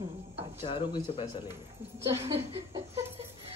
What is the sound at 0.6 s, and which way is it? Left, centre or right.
Speech, centre.